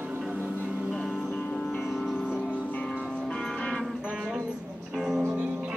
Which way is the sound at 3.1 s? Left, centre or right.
Centre.